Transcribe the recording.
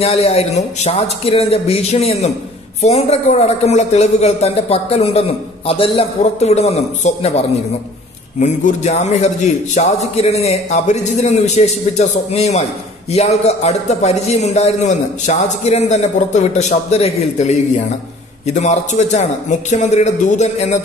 പിന്നാലെയായിരുന്നു Shaj കിരണിന്റെ ഭീഷണിയെന്നും phone record അടക്കമുള്ള തെളിവുകൾ തന്റെ പക്കലുണ്ടെന്നും അതെല്ലാം പുറത്തുവിടുമെന്നും സ്വപ്ന പറഞ്ഞിരുന്നു. മുൻകൂർ ജാമ്യ ഹർജിയിൽ ഷാജ് കിരണിനെ അപരിചിതനെന്ന് വിശേഷിപ്പിച്ച സ്വപ്നയുമായി ഇയാൾക്ക് അടുത്ത പരിചയമുണ്ടായിരുന്നുവെന്ന് ഷാജ് കിരൺ തന്നെ പുറത്തുവിട്ട ശബ്ദരേഖയിൽ തെളിയുകയാണ്. ഇത് മറച്ചുവെച്ചാണ് മുഖ്യമന്ത്രിയുടെ ദൂതൻ എന്ന